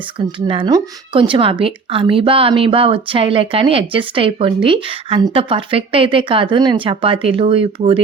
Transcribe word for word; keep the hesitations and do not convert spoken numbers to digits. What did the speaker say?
చేసుకుంటున్నాను. కొంచెం అబి amoeba amoeba వచ్చాయిలే కానీ అడ్జస్ట్ అయిపోండి. అంత పర్ఫెక్ట్ అయితే కాదు నేను చపాతీలు, ఈ పూరి.